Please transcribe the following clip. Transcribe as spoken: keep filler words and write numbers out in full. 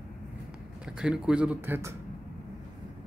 Tá caindo coisa do teto.